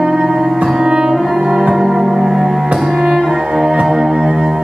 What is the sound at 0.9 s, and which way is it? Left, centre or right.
Music, right.